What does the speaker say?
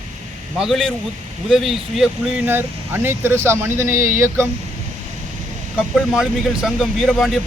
மகளிர் உதவி சுய குழுவினர், அன்னை தெரசா மனிதநேய இயக்கம், கப்பல் மாலுமிகள் சங்கம் வீரபாண்டிய.